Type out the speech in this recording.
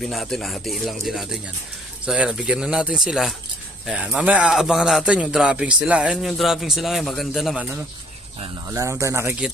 Natin, hatiin lang din natin yan. So ayan, bigyan na natin sila. Ayan, mamaya aabangan natin yung droppings nila. Ayan yung droppings nila ngayon, maganda naman, ano. Ayan, wala naman tayo nakikita.